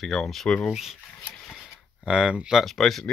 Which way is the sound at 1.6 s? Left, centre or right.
Centre.